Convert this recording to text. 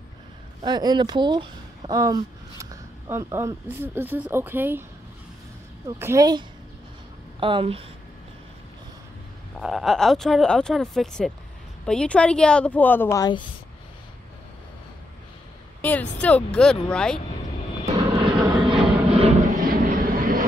In the pool. Is this okay? Okay. I'll try to fix it. But you try to get out of the pool otherwise. It's still good, right?